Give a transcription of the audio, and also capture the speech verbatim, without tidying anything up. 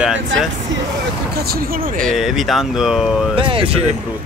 Che cazzo di colore è? Evitando le strade brutte.